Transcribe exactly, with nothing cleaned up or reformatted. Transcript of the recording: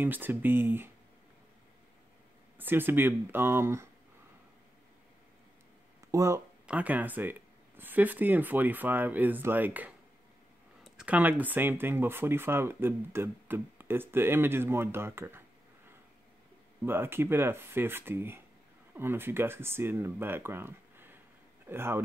Seems to be, seems to be, um, well, I can't say fifty and forty-five is like, it's kinda like the same thing, but forty-five, the, the, the, it's, the image is more darker. But I keep it at fifty. I don't know if you guys can see it in the background, how it